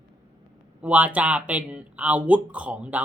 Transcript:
วาจาเป็นอาวุธของดาว